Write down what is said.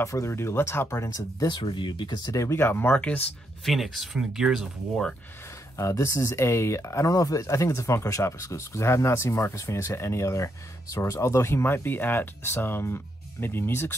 Without further ado, let's hop right into this review because today we got Marcus Fenix from the Gears of War. This is a, I don't know if it, I think it's a Funko Shop exclusive because I have not seen Marcus Fenix at any other stores, although he might be at some maybe music